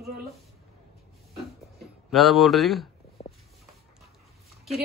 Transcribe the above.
ज्यादा बोल रही थी।